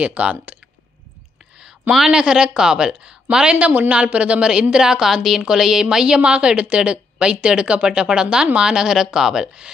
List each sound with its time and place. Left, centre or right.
0.0 s a woman's voice: right
2.0 s a woman's voice: centre
3.6 s a woman's voice: right
3.9 s a woman's voice: right